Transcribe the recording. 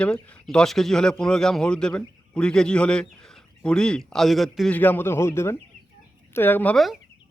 10 KG হলে 15 গ্রাম হলুদ দেবেন, 20 কেজি হলে 20 আর 30 গ্রাম মতন হলুদ দেবেন। তো এরকমভাবে।